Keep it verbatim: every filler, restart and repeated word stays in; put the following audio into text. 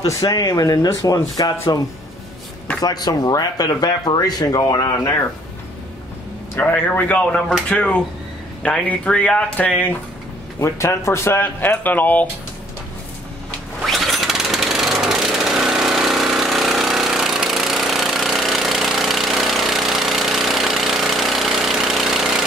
The same, and then this one's got some, it's like some rapid evaporation going on there. All right, here we go, number two, ninety-three octane with ten percent ethanol.